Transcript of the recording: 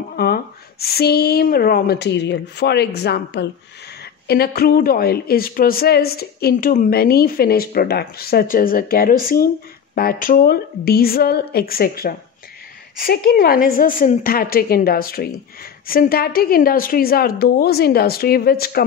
A same raw material. For example, in a crude oil is processed into many finished products such as a kerosene, petrol, diesel, etc. Second one is a synthetic industry. Synthetic industries are those industries which